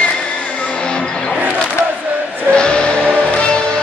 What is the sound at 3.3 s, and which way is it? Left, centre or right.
Music, left.